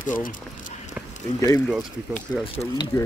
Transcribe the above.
Film in GameDogs because they are so eager.